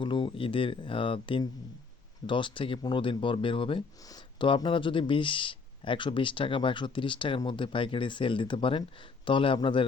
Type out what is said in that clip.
ঈদের 10 থেকে 15 দিন পর বের হবে। তো আপনারা যদি 120 টাকা বা 130 টাকার মধ্যে পাইকারি সেল দিতে পারেন, তাহলে আপনাদের।